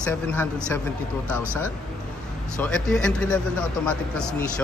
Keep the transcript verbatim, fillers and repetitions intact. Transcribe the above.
seven hundred seventy-two thousand. So, ito yung entry level na automatic transmission.